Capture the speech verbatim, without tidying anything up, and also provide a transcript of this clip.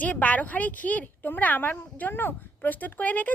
যে বারো হাঁড়ি ক্ষীর তোমরা আমার জন্য প্রস্তুত করে রেখে।